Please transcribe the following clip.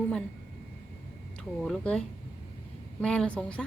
มัน โถลูกเอ้ย แม่ละสงส